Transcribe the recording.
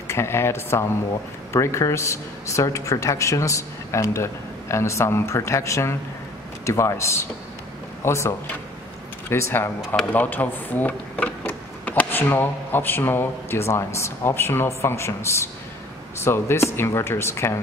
Can add some more breakers, surge protections, and some protection device. Also, this have a lot of optional designs, optional functions. So these inverters can